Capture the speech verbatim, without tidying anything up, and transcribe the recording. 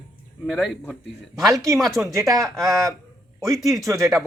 মেয়েরাই ভর্তি হয়েছে। ভালকি মাচন যেটা আহ, ঐতিহ্য যেটা।